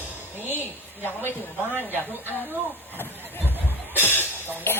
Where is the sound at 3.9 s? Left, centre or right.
Left.